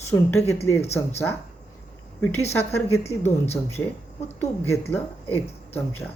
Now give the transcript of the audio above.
सुंठ घेतली 1 चमचा, पिठी साखर घेतली 2 चमचे व तूप घेतलं 1 चमचा.